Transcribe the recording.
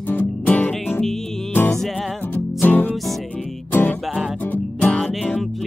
And it ain't easy to say goodbye, darling.